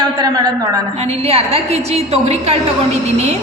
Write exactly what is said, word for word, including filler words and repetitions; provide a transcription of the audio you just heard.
ಯಾವ ಥರ ಮಾಡೋದು ನೋಡೋಣ. ನಾನಿಲ್ಲಿ ಅರ್ಧ ಕೆ ಜಿ ತೊಗರಿ ಕಾಳು ತೊಗೊಂಡಿದ್ದೀನಿ.